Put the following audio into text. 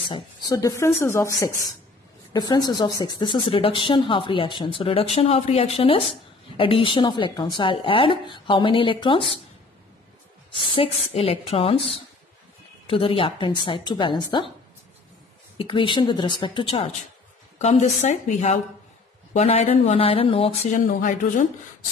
Side. So difference is of 6. Difference is of 6. This is reduction half reaction. So reduction half reaction is addition of electrons. So I'll add how many electrons? 6 electrons to the reactant side to balance the equation with respect to charge. Come this side, we have one iron, one iron, no oxygen, no hydrogen.